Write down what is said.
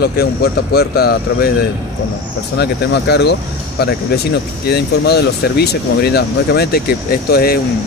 Lo que es un puerta a puerta a través de con las personas que tenemos a cargo para que el vecino quede informado de los servicios como brindamos. Lógicamente que esto es un